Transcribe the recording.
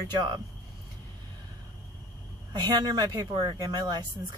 Job. I hand her my paperwork and my license.